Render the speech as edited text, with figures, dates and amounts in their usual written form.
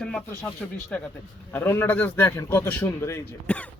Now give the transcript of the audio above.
মাত্র 720 টাকাতে। আর রন্নাটা জাস্ট দেখেন কত সুন্দর, এই যে।